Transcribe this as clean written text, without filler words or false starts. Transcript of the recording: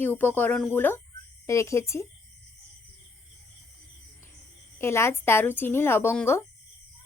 উপকরণগুলো রেখেছি, এলাচ, দারুচিনি, লবঙ্গ।